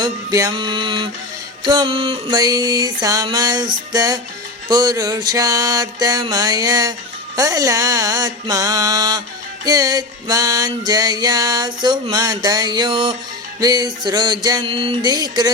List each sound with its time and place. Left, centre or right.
0.0 s music: centre